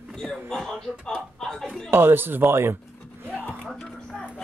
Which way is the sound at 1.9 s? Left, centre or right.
Right.